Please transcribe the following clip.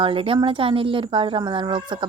Already നമ്മളെ ചാനലിൽ ഒരുപാട് റമദാൻ വ്ളോഗ്സൊക്കെ.